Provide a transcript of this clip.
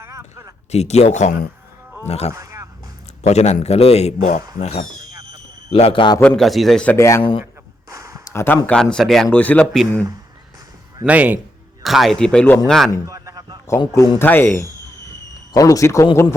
ที่เกี่ยวข้องนะครับ เพราะฉะนั้นก็เลยบอกนะครับ แล้วก็เพิ่นก็สิได้แสดง ทำการแสดงโดยศิลปิน ในค่ายที่ไปร่วมงาน ของกรุงไทย ของลูกศิษย์ของคุณ